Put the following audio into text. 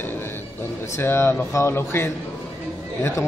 Donde se ha alojado la UGEL. En estos